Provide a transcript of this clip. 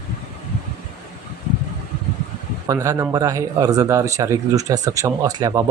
15 number आहे, अर्जदार शारीरिकदृष्ट्या सक्षम असल्याबाबत.